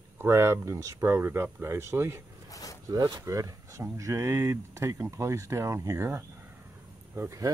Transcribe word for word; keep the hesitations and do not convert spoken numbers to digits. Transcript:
Grabbed and sprouted up nicely. So that's good. Some jade taking place down here. Okay.